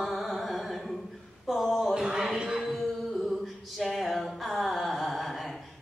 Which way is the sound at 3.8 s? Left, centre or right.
Centre.